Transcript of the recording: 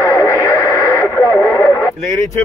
Il héritier.